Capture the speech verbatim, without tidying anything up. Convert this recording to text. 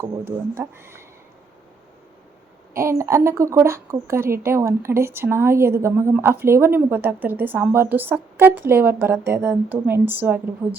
ಅಂತ. ಆ್ಯಂಡ್ ಅನ್ನಕ್ಕೂ ಕೂಡ ಕುಕ್ಕರ್ ಇಟ್ಟೆ ಒಂದು ಕಡೆ. ಚೆನ್ನಾಗಿ ಅದು ಘಮ ಘಮ ಆ ಫ್ಲೇವರ್ ನಿಮ್ಗೆ ಗೊತ್ತಾಗ್ತಿರುತ್ತೆ, ಸಾಂಬಾರ್ದು ಸಖತ್ ಫ್ಲೇವರ್ ಬರುತ್ತೆ ಅದಂತೂ. ಮೆಣಸು ಆಗಿರ್ಬೋದು.